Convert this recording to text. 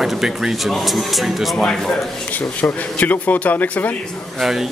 A big region to treat as one block. Sure. Do you look forward to our next event?